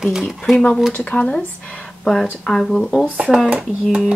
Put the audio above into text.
The Prima watercolors, but I will also use